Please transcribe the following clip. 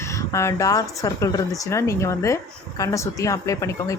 Dark circle இருந்துச்சுன்னா நீங்கள் வந்து கண்ணை சுற்றியும் அப்ளை பண்ணிக்கோங்க.